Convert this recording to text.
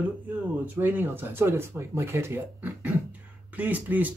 Oh, it's raining outside. Sorry, that's my cat here. Please, please.